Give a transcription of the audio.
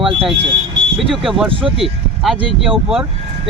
સવાલ થાય છે. બીજું કે વર્ષોથી આ જગ્યા ઉપર.